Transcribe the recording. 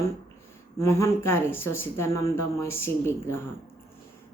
মোহনকারী সচ্চিদানন্দময় শ্রী বিগ্রহ।